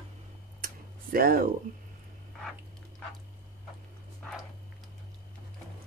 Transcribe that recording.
So.